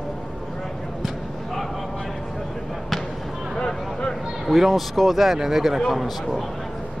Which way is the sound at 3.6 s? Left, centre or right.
Left.